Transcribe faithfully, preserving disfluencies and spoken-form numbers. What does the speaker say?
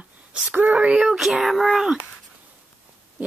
Screw you, camera!